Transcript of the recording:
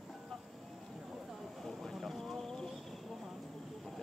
ご飯。